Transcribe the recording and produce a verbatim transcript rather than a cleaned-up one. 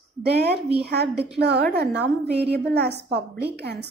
There we have declared a num variable as public and